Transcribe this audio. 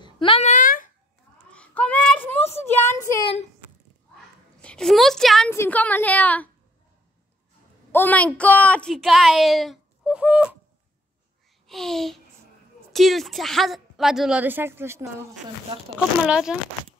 Mama! Komm her, das musst du dir ansehen. Das musst du dir ansehen, komm mal her. Oh mein Gott, wie geil. Huhu. Hey. Warte, Leute, ich sag's gleich noch. Guck mal, Leute.